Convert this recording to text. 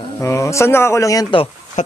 Oh, saan nakakulong yan to?